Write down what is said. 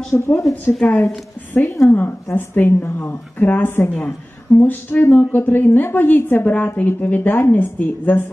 Вашу подих чекають сильного та стильного красеня, мужчину, котрий не боїться брати відповідальності за